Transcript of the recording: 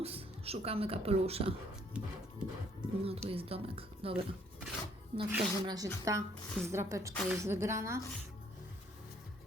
Szukamy kapelusza. No tu jest domek. Dobra. No w każdym razie ta zdrapeczka jest wygrana.